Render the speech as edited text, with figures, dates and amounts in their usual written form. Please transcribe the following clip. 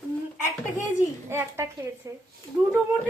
একটা খেয়েছি। একটা খেয়েছে। দুটো মোটে।